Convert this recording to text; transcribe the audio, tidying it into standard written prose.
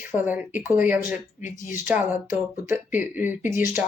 Хвилин, і коли я вже під'їжджала.